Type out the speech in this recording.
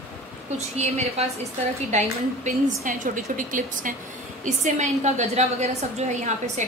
कुछ ये मेरे पास इस तरह की डायमंड पिन्स हैं, छोटी छोटी क्लिप्स हैं, इससे मैं इनका गजरा वगैरह सब जो है यहाँ पे सेट।